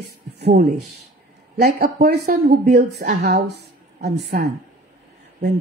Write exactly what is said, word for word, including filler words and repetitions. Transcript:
Foolish, like a person who builds a house on sand. When